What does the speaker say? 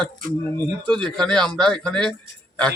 মুহূর্ত যেখানে আমরা এখানে।